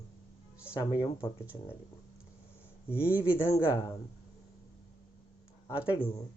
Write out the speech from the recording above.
సమయం పట్టుచున్నది. ఈ విధంగా అతడు.